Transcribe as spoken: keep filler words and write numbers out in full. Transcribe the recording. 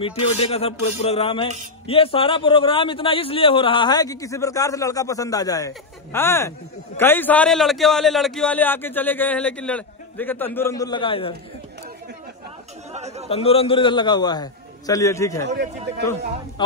मीठे वीठे का सब पूरा प्रोग्राम है। ये सारा प्रोग्राम इतना इसलिए हो रहा है कि किसी प्रकार से लड़का पसंद आ जाए। हैं, कई सारे लड़के वाले लड़की वाले आके चले गए हैं, लेकिन लड़... देखिए तंदूर अंदूर लगा है इधर, तंदूर अंदूर इधर लगा हुआ है। चलिए ठीक है तो।